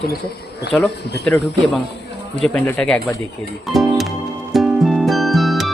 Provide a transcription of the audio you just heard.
চলেছে। তো চলো ভেতরে ঢুকি এবং পুজো প্যান্ডেলটাকে একবার দেখিয়ে দিই।